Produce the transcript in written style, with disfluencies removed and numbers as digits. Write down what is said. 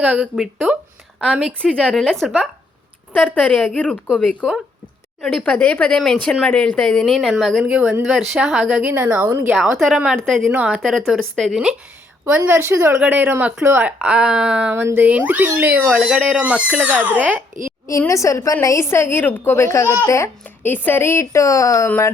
ಆಗಕ್ಕೆ ಬಿಟ್ಟು ಮಿಕ್ಸಿ ಜಾರಲ್ಲೇ ಸ್ವಲ್ಪ ತರ್ತರಿಯಾಗಿ ರುಬ್ಕೋಬೇಕು. ನೋಡಿ, ಪದೇ ಪದೇ ಮೆನ್ಷನ್ ಮಾಡಿ ಹೇಳ್ತಾ ಇದ್ದೀನಿ, ನನ್ನ ಮಗನಿಗೆ 1 ವರ್ಷ, ಹಾಗಾಗಿ ನಾನು ಅವ್ನಿಗೆ ಯಾವ ಥರ ಮಾಡ್ತಾಯಿದ್ದೀನೋ ಆ ಥರ ತೋರಿಸ್ತಾ ಇದ್ದೀನಿ. 1 ವರ್ಷದ ಒಳಗಡೆ ಇರೋ ಮಕ್ಕಳು, ಒಂದು 8 ತಿಂಗಳು ಒಳಗಡೆ ಇರೋ ಮಕ್ಳಿಗಾದರೆ ಇನ್ನೂ ಸ್ವಲ್ಪ ನೈಸಾಗಿ ರುಬ್ಕೋಬೇಕಾಗತ್ತೆ. ಈ ಸರಿ ಹಿಟ್ಟು.